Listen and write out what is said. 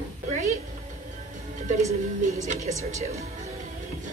Right? I bet he's an amazing kisser, too.